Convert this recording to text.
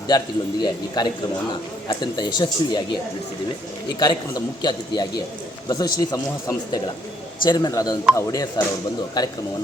ವಿದ್ಯಾರ್ಥಿಗಳೊಂದಿಗೆ ಈ ಕಾರ್ಯಕ್ರಮವನ್ನು ಅತ್ಯಂತ ಯಶಸ್ವಿಯಾಗಿ ನಡೆಸಿದ್ದೀವಿ. ಈ ಕಾರ್ಯಕ್ರಮದ ಮುಖ್ಯ ಅತಿಥಿಯಾಗಿ ಬಸವಶ್ರೀ ಸಮೂಹ ಸಂಸ್ಥೆಗಳ ಚೇರ್ಮನ್ ಆದಂತಹ ಒಡೆಯರ್ ಸರ್ ಅವರು ಬಂದು ಕಾರ್ಯಕ್ರಮವನ್ನು.